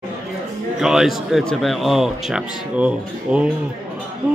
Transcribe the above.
Guys, it's about, oh, chaps, oh.